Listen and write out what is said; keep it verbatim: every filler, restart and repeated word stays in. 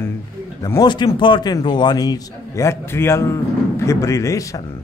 The most important one is atrial fibrillation.